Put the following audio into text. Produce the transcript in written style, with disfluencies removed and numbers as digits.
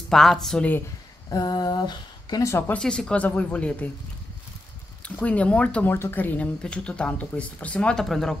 Spazzole, che ne so, qualsiasi cosa voi volete. Quindi è molto molto carino, mi è piaciuto tanto questo. Prossima volta prenderò.